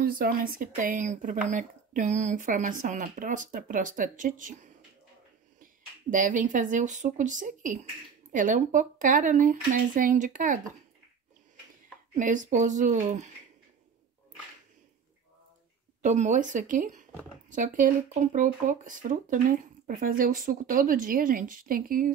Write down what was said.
Os homens que têm problema de inflamação na próstata, prostatite, devem fazer o suco disso aqui. Ela é um pouco cara, né? Mas é indicado. Meu esposo tomou isso aqui, só que ele comprou poucas frutas, né? Pra fazer o suco todo dia, gente, tem que